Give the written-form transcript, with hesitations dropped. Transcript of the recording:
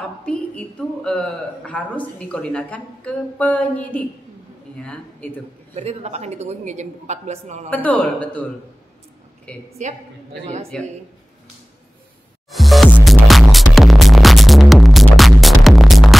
Tapi itu harus dikoordinasikan ke penyidik, ya itu. Berarti tetap akan ditunggu hingga jam 14.00. Betul, betul. Oke. Siap. Terima kasih. Ya.